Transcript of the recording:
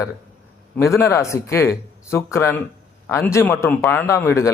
மிதுன ராசிக்கு சுக்கிரன் 5 மற்றும் 12ஆம் வீடுகள்.